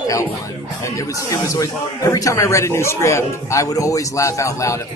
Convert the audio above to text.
Out one. And it was always, every time I read a new script, I would always laugh out loud at